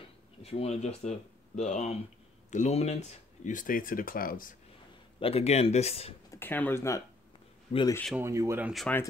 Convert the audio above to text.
If you want to adjust the luminance, you stay to the clouds. Like again, the camera is not really showing you what I'm trying to.